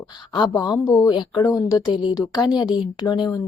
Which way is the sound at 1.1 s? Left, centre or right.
Left.